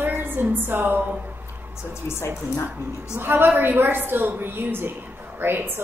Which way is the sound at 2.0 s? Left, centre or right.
Left.